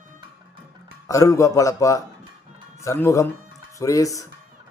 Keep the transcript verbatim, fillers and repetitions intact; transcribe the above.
Arul Gopalappa, Shanmugam, Suresh.